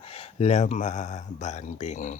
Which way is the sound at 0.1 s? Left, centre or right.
Left.